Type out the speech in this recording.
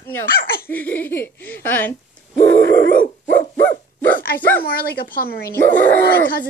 No. On. I sound more like a Pomeranian. My cousin.